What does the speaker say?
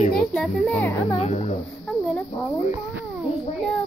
There's nothing there. I'm gonna fall and die. No.